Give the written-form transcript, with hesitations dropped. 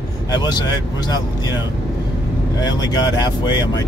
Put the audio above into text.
I was not, you know, I only got halfway on my